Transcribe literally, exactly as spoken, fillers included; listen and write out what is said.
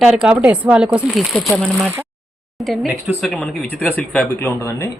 కాబట్టి ఎస్ వాళ్ళ కోసం తీసుకొచ్చామన్నమాట. ఏంటండి? నెక్స్ట్ వచ్చేసరికి మనకి విచిత్ర సిల్క్ ఫ్యాబ్రిక్ లో ఉంటుందండి.